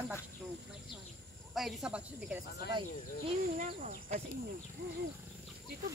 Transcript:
Batch 2. Ay, di sa batch 2, di ka nasasabay. Yun na ako. Ay, sa inyo. Dito.